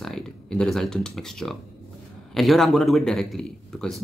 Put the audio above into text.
In the resultant mixture. And here I'm going to do it directly because